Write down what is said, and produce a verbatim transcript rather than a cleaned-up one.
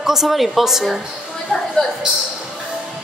Cosa mariposa.